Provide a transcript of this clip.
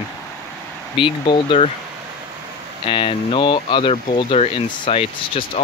Big boulder and no other boulder in sight. Just